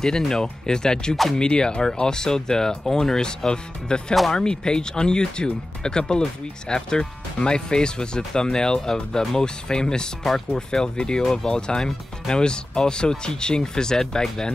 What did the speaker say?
Didn't know is that Jukin Media are also the owners of the Fail Army page on YouTube. A couple of weeks after, my face was the thumbnail of the most famous parkour fail video of all time. And I was also teaching phys ed back then.